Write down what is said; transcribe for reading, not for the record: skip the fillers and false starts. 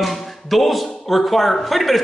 Those require quite a bit of